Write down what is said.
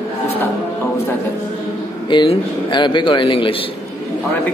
Ustad or Ustadzah. In Arabic or in English? Arabic.